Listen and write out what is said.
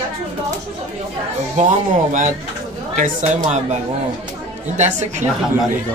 وام و بعد قصه معوقه. این دست کیه تو دوربین؟